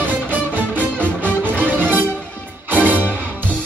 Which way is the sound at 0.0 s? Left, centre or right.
Right.